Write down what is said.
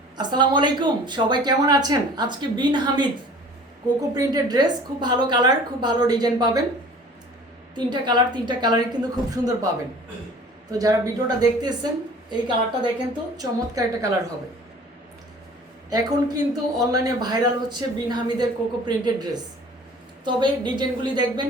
আসসালামু আলাইকুম, সবাই কেমন আছেন? আজকে বিন হামিদ কোকো প্রিন্টের ড্রেস, খুব ভালো কালার, খুব ভালো ডিজাইন পাবেন। তিনটা কালার, তিনটা কালারই কিন্তু খুব সুন্দর পাবেন। তো যারা ভিডিওটা দেখতেছেন, এই কালারটা দেখেন তো, চমৎকার একটা কালার হবে। এখন কিন্তু অনলাইনে ভাইরাল হচ্ছে বিন হামিদের cocoa printed dress. তবে ডিজাইনগুলি দেখবেন।